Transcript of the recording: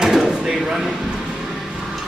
It'll stay running.